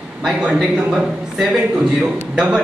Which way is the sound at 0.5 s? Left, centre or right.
Centre.